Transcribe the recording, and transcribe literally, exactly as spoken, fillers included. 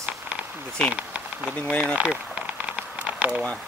The team. They've been waiting up here for a while.